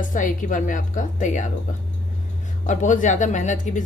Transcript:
एक ही बार में आपका तैयार होगा और बहुत ज़्यादा मेहनत की भी।